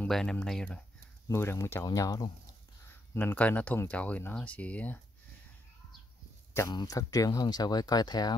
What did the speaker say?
3 năm nay rồi, nuôi được một chậu nhỏ luôn. Nên cây nó thuần chậu thì nó sẽ chậm phát triển hơn so với cây thả.